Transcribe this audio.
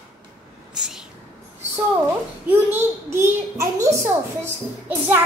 So you need any surface. Example.